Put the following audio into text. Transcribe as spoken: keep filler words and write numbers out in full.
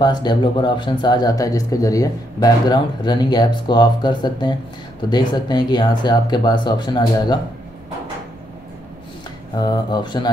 पास developer options आ जाता है, जिसके ज़रिए background running apps को ऑफ कर सकते हैं। तो देख सकते हैं कि यहाँ से आपके पास ऑप्शन आ जाएगा, ऑप्शन।